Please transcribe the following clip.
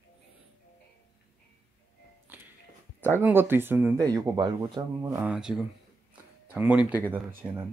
작은 것도 있었는데 이거 말고 작은 건, 지금 장모님 댁에다 설치해놨네.